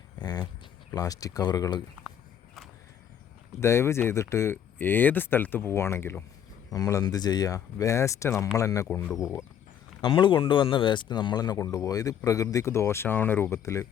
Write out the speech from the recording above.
Plastic കവറുകൾ. ദയവ് ചെയ്തിട്ട് ഏത് സ്ഥലത്ത് പോവുകയാണെങ്കിലും നമ്മളെന്ത് ചെയ്യുക, വേസ്റ്റ് നമ്മൾ തന്നെ കൊണ്ടുപോവുക. നമ്മൾ കൊണ്ടുവന്ന വേസ്റ്റ് നമ്മൾ തന്നെ കൊണ്ടുപോവുക. ഇത് പ്രകൃതിക്ക് ദോഷമാണ് രൂപത്തിൽ.